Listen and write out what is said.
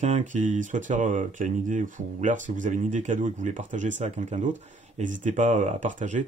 Qui souhaite faire, qui a une idée, ou là si vous avez une idée cadeau et que vous voulez partager ça à quelqu'un d'autre, n'hésitez pas à partager.